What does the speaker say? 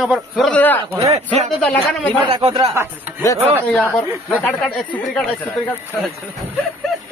यहाँ पर सूरत दादा, सूरत दादा लगाना मत। देख सकते हैं यहाँ पर। ले काट काट, एक सुपरी काट, एक सुपरी काट।